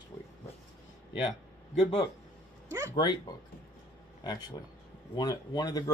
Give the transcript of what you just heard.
Week. But yeah, good book. Yeah. Great book, actually. One of the